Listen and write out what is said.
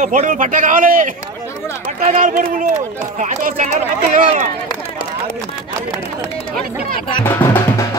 పొడుగులు పట్టా కావాలి, పట్టా కావాలి పొడుగులు. ఆదివాసీ సంఘాలు మొత్తం కావాలి.